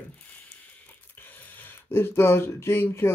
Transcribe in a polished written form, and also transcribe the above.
This stars Gene Kelly.